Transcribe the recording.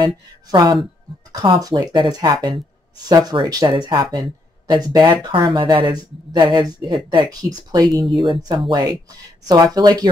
From conflict that has happened, suffrage that has happened, that's bad karma that keeps plaguing you in some way. So I feel like you're